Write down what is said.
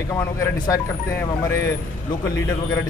High command वगैरह decide करते हैं, हमारे लोकल लीडर वगैरह।